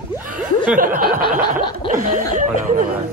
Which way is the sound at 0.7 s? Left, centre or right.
Right.